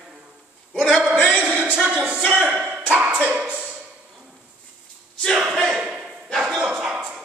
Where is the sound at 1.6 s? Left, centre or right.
Centre.